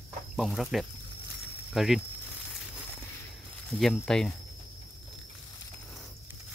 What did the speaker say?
Bông rất đẹp. Cà rin. Dâm tây này.